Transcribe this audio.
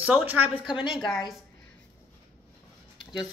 Soul tribe is coming in, guys. Your